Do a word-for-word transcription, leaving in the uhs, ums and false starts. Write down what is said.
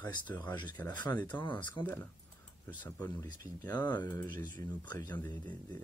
Restera jusqu'à la fin des temps un scandale. Saint Paul nous l'explique bien, euh, Jésus nous prévient des, des, des,